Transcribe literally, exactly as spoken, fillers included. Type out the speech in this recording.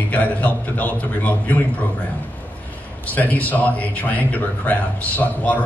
Guy that helped develop the remote viewing program, said he saw a triangular craft suck water.